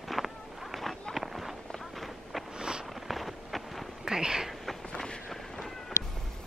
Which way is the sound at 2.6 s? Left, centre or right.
Centre.